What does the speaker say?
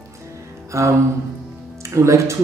I would like to